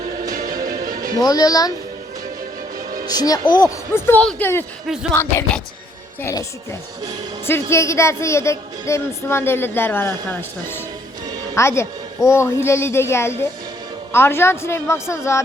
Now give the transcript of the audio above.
Ne oluyor lan? Çin'e oh, Müslümanlık devlet. Müslüman devlet. Söyle şükür. Türkiye giderse yedekte Müslüman devletler var arkadaşlar. Hadi. Oh, Hilali de geldi. Arjantin'e bir baksanıza abi.